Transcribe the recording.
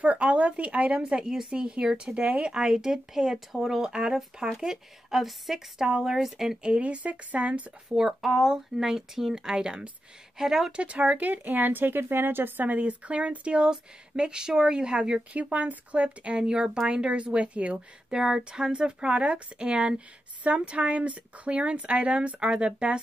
For all of the items that you see here today, I did pay a total out of pocket of $6.86 for all 19 items. Head out to Target and take advantage of some of these clearance deals. Make sure you have your coupons clipped and your binders with you. There are tons of products, and sometimes clearance items are the best